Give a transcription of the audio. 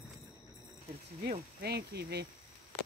Ele te viu? Vem aqui ver.